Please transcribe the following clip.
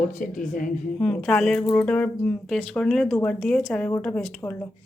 Design. চালের গুঁড়োটা এবার পেস্ট করে নিলে, দুবার দিয়ে চালের গুঁড়োটা পেস্ট করলো।